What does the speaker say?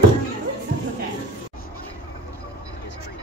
Okay.